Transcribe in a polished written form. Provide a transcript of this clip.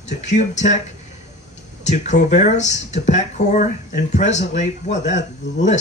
To Cube Tech, to Coveris, to Patcor, and presently, well, that list